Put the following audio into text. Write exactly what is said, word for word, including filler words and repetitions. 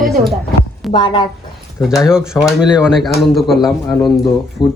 Barack. তো যাই হোক, সবাই মিলে অনেক আনন্দ করলাম, আনন্দ ফুর্তি।